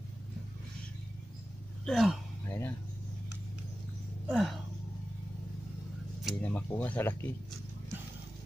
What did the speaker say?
Ayan na. Hindi na makuha sa laki.